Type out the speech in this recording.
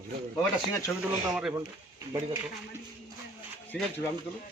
বাবা, একটা সিংহের ছবি তুলুন তো আমার এই ফোনটা বাড়ি দেখো, সিংহের ছবি আমি তুলুন।